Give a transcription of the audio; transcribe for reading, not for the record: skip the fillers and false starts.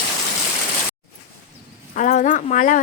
அவ்வளோதான், மழை.